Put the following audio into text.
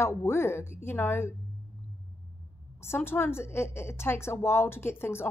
Work, you know, sometimes it takes a while to get things off.